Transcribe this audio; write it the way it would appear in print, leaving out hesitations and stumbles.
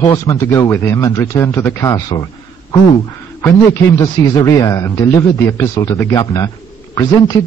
Horsemen to go with him and returned to the castle, who, when they came to Caesarea and delivered the epistle to the governor, presented